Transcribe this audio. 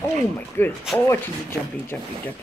Oh my goodness. Oh, she's a jumpy, jumpy, jumpy.